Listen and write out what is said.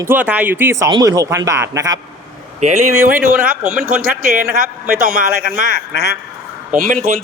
ทั่วไทยอยู่ที่ 26,000 บาทนะครับ เดี๋ยวรีวิวให้ดูนะครับ ผมเป็นคนชัดเจนนะครับ ไม่ต้องมาอะไรกันมากนะฮะ ผมเป็นคน